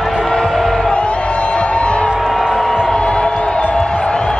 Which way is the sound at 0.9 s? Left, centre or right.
Left.